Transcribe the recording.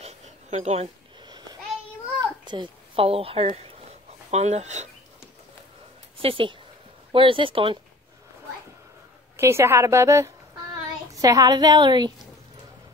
We're going to follow her on the... Sissy, where is this going? What? Can you say hi to Bubba? Hi. Say hi to Valerie.